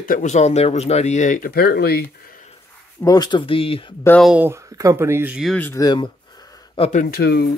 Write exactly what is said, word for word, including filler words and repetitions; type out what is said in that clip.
That was on there was ninety-eight. Apparently, most of the Bell companies used them up into